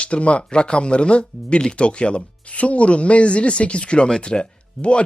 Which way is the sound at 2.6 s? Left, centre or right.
Left.